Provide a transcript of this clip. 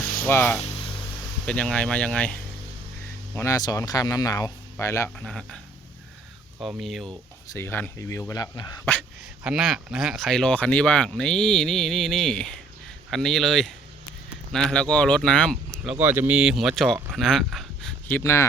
ว่า เป็นยังไงมายังไง หัวหน้าสอนข้ามน้ำหนาวไปแล้วนะฮะ ก็มีอยู่สี่คันรีวิวไปแล้วนะไปคันหน้านะฮะใครรอคันนี้บ้าง นี่นี่นี่นี่ คันนี้เลย นะแล้วก็รถน้ำแล้วก็จะมีหัวเจาะนะฮะ คลิปหน้า